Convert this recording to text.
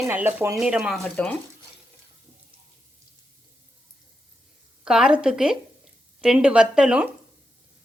நல்ல பொன்னிறமாகட்டும். காரத்துக்கு 2 வத்தலும்.